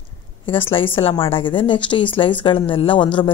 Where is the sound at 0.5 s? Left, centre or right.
Centre.